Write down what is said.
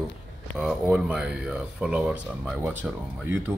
All my followers and my watcher on my YouTube.